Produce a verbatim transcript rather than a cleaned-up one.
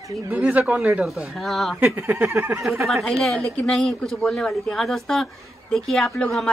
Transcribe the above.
बीवी से कौन नहीं डरता है। हाँ, वो तो बात है, लेकिन नहीं कुछ बोलने वाली थी। हाँ दोस्तों, देखिए आप लोग हमारे।